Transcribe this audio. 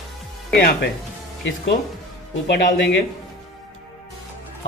यहाँ पे इसको ऊपर डाल देंगे।